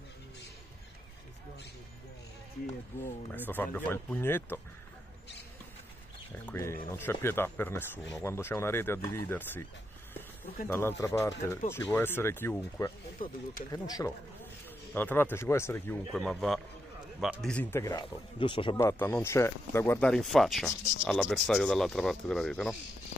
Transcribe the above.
Maestro Fabio fa il pugnetto e qui non c'è pietà per nessuno. Quando c'è una rete a dividersi, dall'altra parte ci può essere chiunque, e non ce l'ho. Dall'altra parte ci può essere chiunque, ma va disintegrato, giusto Ciabatta? Non c'è da guardare in faccia all'avversario dall'altra parte della rete, no?